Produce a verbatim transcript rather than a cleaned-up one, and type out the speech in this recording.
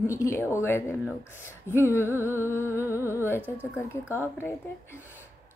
नीले हो गए थे हम लोग, ऐसे ऐसे करके काँप रहे थे।